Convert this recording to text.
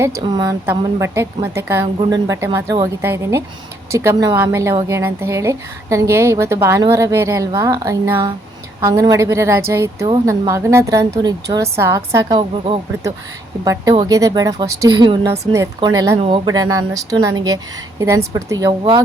ತಮ್ಮನ ಬಟ್ಟೆ ಮತ್ತು ಗುಂಡನ ಬಟ್ಟೆ ಮಾತ್ರ ಒಗಿತಾ ಇದ್ದೀನಿ. ಚಿಕ್ಕಮ್ಮನ ಆಮೇಲೆ ಒಗೆಯೋಣ ಅಂತ ಹೇಳಿ. ನನಗೆ ಇವತ್ತು ಭಾನುವಾರ ಬೇರೆ ಅಲ್ವಾ, ಇನ್ನು ಅಂಗನವಾಡಿ ಬೇರೆ ರಜೆ ಇತ್ತು. ನನ್ನ ಮಗನ ಹತ್ರ ಅಂತೂ ನಿಜವಾಗ್ಲೂ ಸಾಕು ಸಾಕು ಹೋಗ್ಬಿಡ್ತು. ಈ ಬಟ್ಟೆ ಒಗೆಯೋದೇ ಬೇಡ, ಫಸ್ಟ್ ಇವನ್ನ ಸುಮ್ಮನೆ ಎತ್ಕೊಂಡೆಲ್ಲ ಹೋಗ್ಬಿಡೋಣ ಅನ್ನೋಷ್ಟು ನನಗೆ ಇದು ಅನಿಸ್ಬಿಡ್ತು. ಯಾವಾಗ.